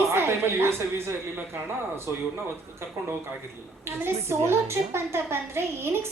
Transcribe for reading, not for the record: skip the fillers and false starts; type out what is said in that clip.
ಆ ಟೈಮಲ್ಲಿ USA visa ಇರಲಿಲ್ಲ ಕಾರಣ, ಸೊ ಇವ್ರನ್ನ ಕರ್ಕೊಂಡು ಹೋಗಕ್ ಆಗಿರ್ಲಿಲ್ಲ. ಆಮೇಲೆ ಸೋಲೋ ಟ್ರಿಪ್ ಅಂತ ಬಂದರೆ ಏನಕ್ಕೆ?